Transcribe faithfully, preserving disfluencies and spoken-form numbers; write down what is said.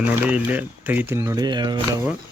ನೋಡಿ, ಇಲ್ಲಿ ತೆಗಿತೀನಿ ನೋಡಿ ಯಾವ್ಯಾವ.